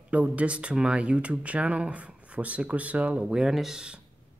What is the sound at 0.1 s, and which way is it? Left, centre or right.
Speech, centre.